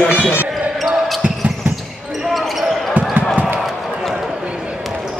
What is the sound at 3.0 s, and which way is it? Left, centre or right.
Basketball bounce, right.